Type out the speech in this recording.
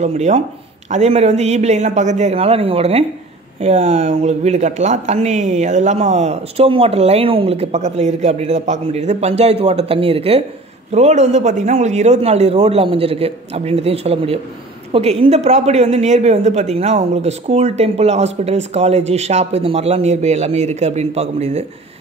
முடியும். அதே மாதிரி வந்து இபி லைன்லாம் பக்கத்துலேயே இருக்கனால நீங்கள் உடனே உங்களுக்கு வீடு கட்டலாம். தண்ணி அது இல்லாமல் ஸ்டோம் வாட்டர் லைனும் உங்களுக்கு பக்கத்தில் இருக்குது அப்படின்றத பார்க்க முடியுது. பஞ்சாயத்து வாட்டர் தண்ணி இருக்குது. ரோடு வந்து பார்த்திங்கன்னா உங்களுக்கு 24 ரோடில் அமைஞ்சிருக்கு அப்படின்றதையும் சொல்ல முடியும். ஓகே, இந்த ப்ராப்பர்ட்டி வந்து நியர்பை வந்து பார்த்திங்கன்னா உங்களுக்கு school, temple, hospitals, college, shop இந்த மாதிரிலாம் நியர்பை எல்லாமே இருக்குது அப்படின்னு பார்க்க முடியுது.